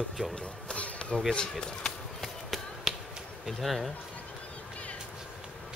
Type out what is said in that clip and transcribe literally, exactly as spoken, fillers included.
본격적으로 해보겠습니다. 괜찮아요?